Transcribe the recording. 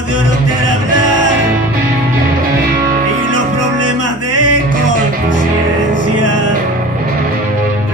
De oro te hablar y los problemas de conciencia.